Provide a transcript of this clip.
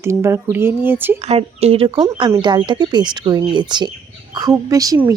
তিনবার ঘুরিয়ে নিয়েছি। আর এইরকম আমি ডালটাকে পেস্ট করে নিয়েছি। খুব বেশি।